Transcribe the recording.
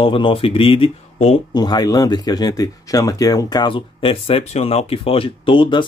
No off-grid ou um Highlander, que a gente chama, que é um caso excepcional que foge todas